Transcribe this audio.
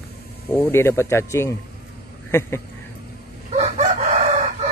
Oh, dia dapat cacing.